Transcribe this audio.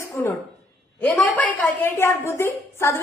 తీసుకున్నాడు. ఏమైపోయి కేటీఆర్ బుద్ధి? చదువు.